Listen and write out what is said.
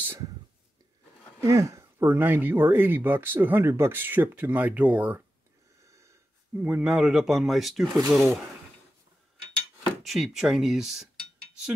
Yeah, for 90 or 80 bucks, 100 bucks shipped to my door. When mounted up on my stupid little cheap Chinese.